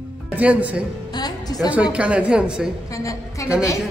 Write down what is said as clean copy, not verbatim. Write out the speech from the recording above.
Canadiense. ¿Eh? Yo soy canadiense. Canadiense.